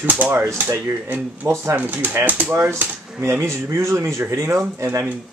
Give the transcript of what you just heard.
Two bars that you're, and most of the time if you have two bars, I mean that means usually means you're hitting them, and I mean.